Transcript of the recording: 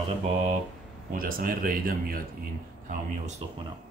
با مجسمه ریدن میاد این تمامی استخونا.